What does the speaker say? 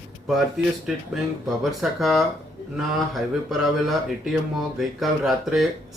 ભારતીય state bank Bhabhar શાખાના highway પર આવેલા એટીએમમાં ગઈકાલ રાત્રે.